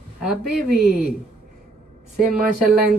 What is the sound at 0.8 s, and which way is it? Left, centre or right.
Speech, left.